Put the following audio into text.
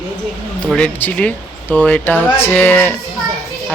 তো red chilli, তো এটা হচ্ছে।